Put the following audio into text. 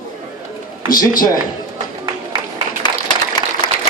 Życzę.